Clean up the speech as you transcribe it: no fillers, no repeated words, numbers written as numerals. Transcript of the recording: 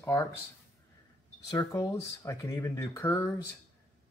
Arcs, circles. I can even do curves.